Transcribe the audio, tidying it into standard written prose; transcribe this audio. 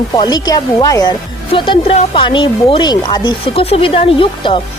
Polycab wire, स्वतंत्र पाणी boring आदी सुखसुविधांयुक्त.